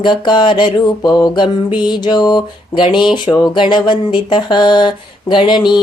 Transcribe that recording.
गकाररूपो गम्बीजो गणेशो गणवन्दितः। गणनी।